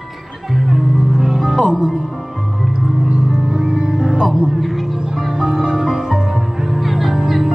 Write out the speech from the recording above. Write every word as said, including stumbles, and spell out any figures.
어머니, 어머니.